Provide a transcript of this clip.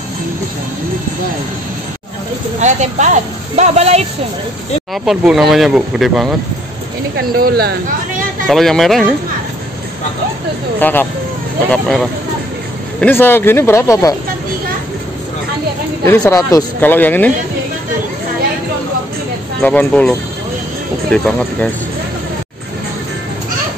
Ada tempat. Bah, bala itu. Apa Bu namanya Bu? Gede banget. Ini kandola. Kalau yang merah ini? Kakap. Kakap merah. Ini segini berapa Pak? Ini 100. Kalau yang ini? 80. Oh, gede banget guys.